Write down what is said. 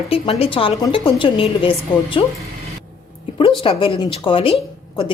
మళ్ళీ చాలుకుంటే కొంచెం నీళ్లు వేసుకోవచ్చు. ఇప్పుడు స్టవ్ వెలిగించుకోవాలి. కొద్ది.